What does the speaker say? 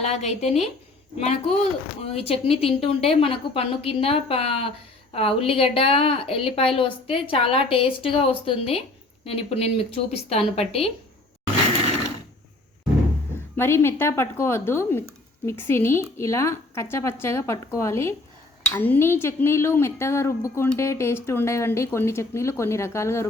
అలాగైతేనే మనకు ఈ చట్నీ తింటుంటే మనకు పన్ను కింద ఉల్లిగడ్డ ఎల్లిపాయలు వస్తే చాలా టేస్ట్గా వస్తుంది. నేను ఇప్పుడు మీకు చూపిస్తాను పట్టి. మరి మెత్తగా పట్టుకోవద్దు, మిక్సీని ఇలా కచ్చపచ్చగా పట్టుకోవాలి. అన్ని చట్నీలు మెత్తగా రుబ్బుకుంటే టేస్ట్ ఉండవండి. కొన్ని చట్నీలు కొన్ని రకాలుగా.